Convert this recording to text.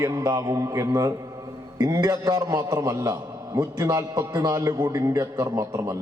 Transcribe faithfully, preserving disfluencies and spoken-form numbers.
എന്താവും എന്ന് ഇന്ത്യക്കാർ മാത്രമല്ല, നൂറ്റി നാൽപ്പത്തിനാല് കോടി ഇന്ത്യക്കാർ മാത്രമല്ല.